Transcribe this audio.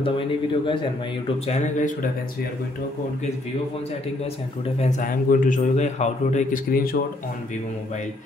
The many video guys and my YouTube channel guys. Today friends we are going to talk about guys Vivo phone setting guys, and today friends I am going to show you guys how to take a screenshot on Vivo mobile.